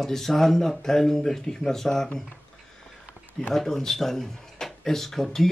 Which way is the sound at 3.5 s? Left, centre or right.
Centre.